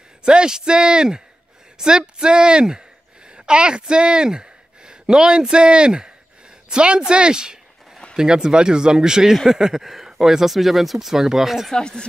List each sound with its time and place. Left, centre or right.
0.2 s speech: centre
11.7 s speech: centre